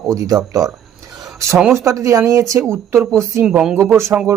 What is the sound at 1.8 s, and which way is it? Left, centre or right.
Speech, right.